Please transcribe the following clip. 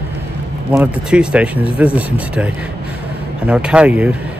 One of the two stations visiting today, and I'll tell you